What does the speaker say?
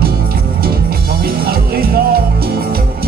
Con mi saludito.